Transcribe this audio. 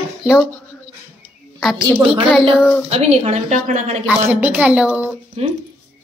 लो, आप सब भी खा लो। अभी नहीं खाना बेटा, खाना खाने के बाद। आप सब भी खा लो।